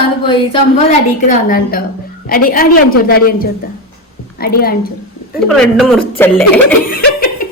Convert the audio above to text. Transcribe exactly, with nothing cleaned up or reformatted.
അത് പോയി. സംഭവം അടിക്ക് തന്നാ കേട്ടോ. അടി അടി കാണിച്ചു കൊടുത്ത, അടി കാണിച്ചു കൊടുത്ത, അടി കാണിച്ചു കൊടുത്ത. ബ്രെഡ് മുറിച്ചല്ലേ?